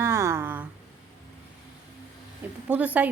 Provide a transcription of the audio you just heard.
இப்போ புதுசாக.